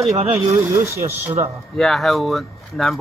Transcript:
这里反正有写10的啊。 Yeah, have number.